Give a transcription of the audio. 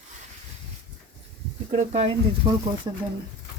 ఇక్కడ కాయింది, ఇది కూడా కోసేద్దాం.